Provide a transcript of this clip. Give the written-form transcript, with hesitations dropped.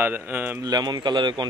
আর lemon কালারের।